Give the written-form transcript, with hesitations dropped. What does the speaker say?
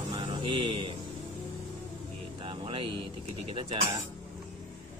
Bismillahirrahmanirrahim. Kita mulai dikit-dikit aja.